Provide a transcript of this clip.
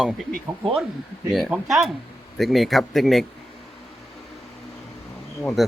เทคนิคของคนเทคนิคของช่าง เทคนิคครับเทคนิค โอ้แต่